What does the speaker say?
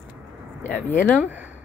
¿Ya vieron?